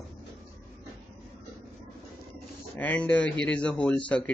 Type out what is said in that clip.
And here is the whole circuit.